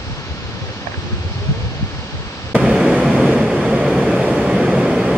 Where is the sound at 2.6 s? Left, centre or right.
Centre.